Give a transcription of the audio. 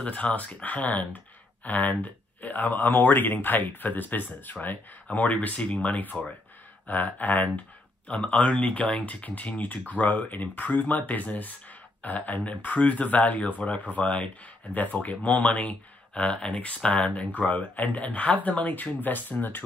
The task at hand, and I'm already getting paid for this business, right? I'm already receiving money for it. And I'm only going to continue to grow and improve my business and improve the value of what I provide, and therefore get more money and expand and grow and have the money to invest in the